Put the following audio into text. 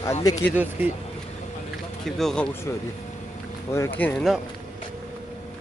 اللي كيدوز كيبداو يغوشوا عليه، ولكن هنا.